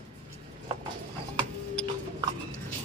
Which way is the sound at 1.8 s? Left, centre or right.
Centre.